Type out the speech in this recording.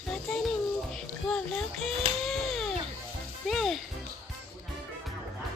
พอใจ1 ขวบแล้วค่ะ เนี่ย